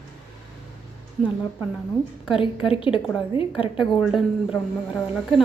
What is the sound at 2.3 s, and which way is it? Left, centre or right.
A woman's voice, centre.